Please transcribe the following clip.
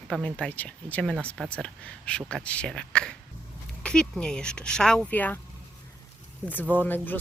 Pamiętajcie, idziemy na spacer szukać siewek. Kwitnie jeszcze szałwia, dzwonek.